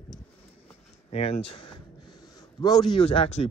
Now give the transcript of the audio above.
And the road here is actually